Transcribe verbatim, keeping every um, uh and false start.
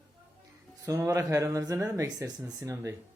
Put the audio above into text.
Son olarak hayranlarınıza ne demek istersiniz Sinan Bey?